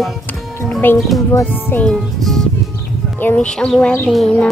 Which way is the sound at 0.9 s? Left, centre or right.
Centre.